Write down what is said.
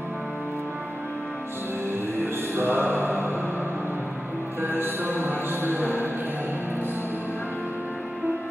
City of stars, there's so much that I can't see.